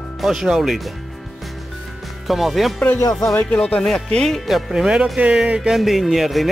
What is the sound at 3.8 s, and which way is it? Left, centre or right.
Speech, centre.